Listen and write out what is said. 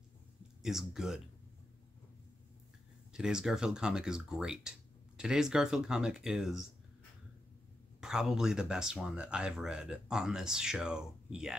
is good. Today's Garfield comic is great. Today's Garfield comic is probably the best one that I've read on this show yet.